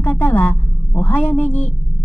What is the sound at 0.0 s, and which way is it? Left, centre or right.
A woman's voice, left.